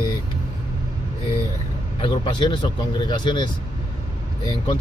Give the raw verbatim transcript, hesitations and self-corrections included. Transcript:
Eh, agrupaciones o congregaciones en contra.